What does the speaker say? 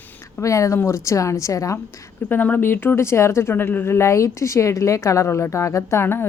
അപ്പോൾ ഞാനിത് മുറിച്ച് കാണിച്ചു തരാം. ഇപ്പോൾ നമ്മൾ ബീട്രൂട്ട് ചേർത്തിട്ടുണ്ടെങ്കിൽ ഒരു ലൈറ്റ് ഷെയ്ഡിലെ കളറുള്ളൂ കേട്ടോ. അകത്താണ്.